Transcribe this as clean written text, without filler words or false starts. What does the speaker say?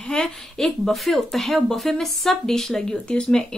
है, एक बफे होता है और बफे में सब डिश लगी होती है। उसमें।